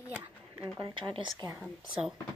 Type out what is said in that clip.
Yeah, I'm gonna try to scare him, so.